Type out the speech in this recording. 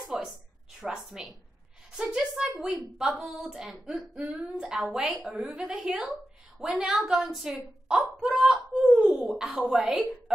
Voice. Trust me. So just like we bubbled and mm-mmed our way over the hill, we're now going to opera ooh our way.